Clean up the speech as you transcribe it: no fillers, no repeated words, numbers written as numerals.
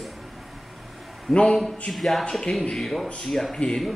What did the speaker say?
Non ci piace che in giro sia pieno.